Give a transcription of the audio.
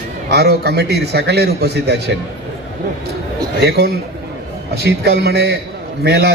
আরও কমিটির সকলের উপস্থিত আছেন। এখন শীতকাল মানে মেলা।